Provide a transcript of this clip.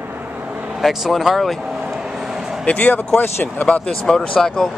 Excellent Harley. If you have a question about this motorcycle,